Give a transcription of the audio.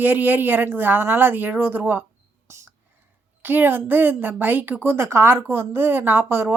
ஏறி ஏறி இறங்குது, அதனால் அது 70 ரூபா. கீழே வந்து இந்த பைக்குக்கும் இந்த காருக்கும் வந்து 40 ரூபா.